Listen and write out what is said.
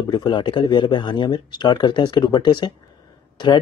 Beautiful article wear by Hania Mir. Start करते हैं इसके दुपट्टे से। थ्रेड।